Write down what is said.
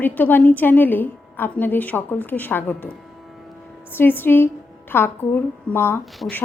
অমৃতবাণী চ্যানেলে আপনাদের সকলকে স্বাগত। শ্রী শ্রী ঠাকুর, মা ও।